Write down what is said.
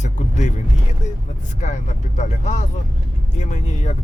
Куди він їде, натискаю на педаль газу, і мені як.